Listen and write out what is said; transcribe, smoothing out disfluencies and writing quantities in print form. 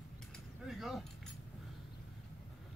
There you go.